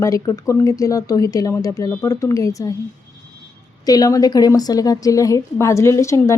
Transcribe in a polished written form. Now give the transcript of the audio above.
बारीक कट करून घेतलेला, तोही तेलामध्ये आपल्याला परतून घ्यायचा आहे. तेलामध्ये खडे मसाले घातलेले आहेत. भाजलेले शेंगदाणे.